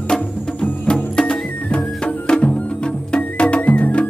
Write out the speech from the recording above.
(no speech)